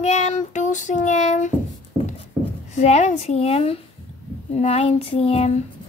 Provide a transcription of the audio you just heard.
Again 2 cm, 7 cm, 9 cm.